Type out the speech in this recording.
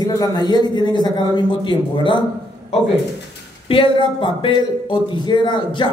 La Nayeli tienen que sacar al mismo tiempo, ¿verdad? Ok. Piedra, papel o tijera, ya.